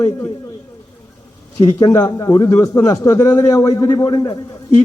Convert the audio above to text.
ചിരിക്കണ്ട, ഒരു ദിവസത്തെ നഷ്ടം എത്രയാണെന്നറിയാം വൈദ്യുതി ബോർഡിന്റെ?